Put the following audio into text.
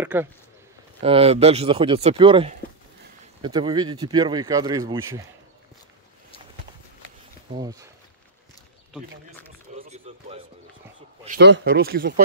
Дальше заходят саперы. Это вы видите первые кадры из Бучи. Вот. Тут... Что? Русский сухпай?